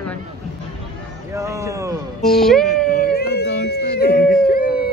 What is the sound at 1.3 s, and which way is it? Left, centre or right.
Speech, centre.